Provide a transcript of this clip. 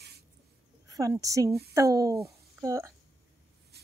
ฟันสิงโตก็